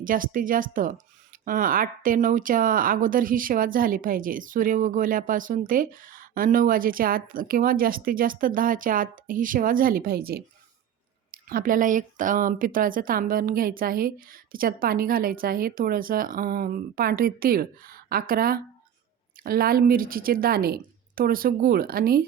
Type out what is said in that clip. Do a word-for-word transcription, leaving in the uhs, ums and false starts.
जास्तीत जास्त आठ ते नऊच्या अगोदर ही सेवा झाली पाहिजे. सूर्य उगवल्यापासून ते नऊ वाजेच्या आत किंवा जास्तीत जास्त दहाच्या आत ही सेवा झाली पाहिजे. आपल्याला एक पितळाचं तांबण घ्यायचं आहे, त्याच्यात पाणी घालायचं आहे, थोडंसं पांढरे तीळ, अकरा लाल मिरचीचे दाणे, थोडंसं गूळ आणि.